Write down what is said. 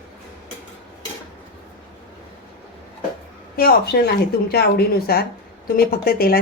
हे ऑप्शनल आहे, तुमच्या आवडीनुसार तुम्ही फक्त तेला.